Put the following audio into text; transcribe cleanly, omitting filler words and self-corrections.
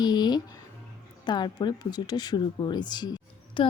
তারপরে পুজোটা শুরু করেছি। তো।